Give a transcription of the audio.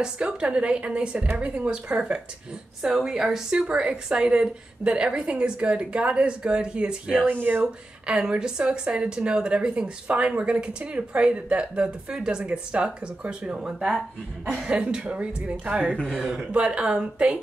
A scope done today, and they said everything was perfect. So we are super excited that everything is good. God is good. He is healing you, and we're just so excited to know that everything's fine. We're going to continue to pray that the food doesn't get stuck, because of course we don't want that. And Reed's getting tired. But thank